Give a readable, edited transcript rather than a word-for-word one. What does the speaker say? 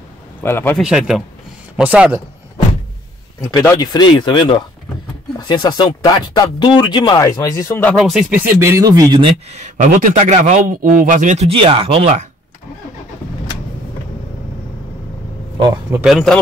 Vai lá, pode fechar então. Moçada, no pedal de freio, tá vendo, ó? A sensação tátil tá duro demais, mas isso não dá pra vocês perceberem no vídeo, né? Mas vou tentar gravar o vazamento de ar, vamos lá. Ó, meu pé não tá no